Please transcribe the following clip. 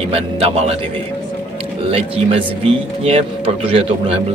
Na Maledivy. Letíme z Vídně, protože je to mnohem